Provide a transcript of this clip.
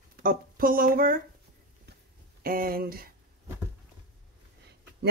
A pullover, and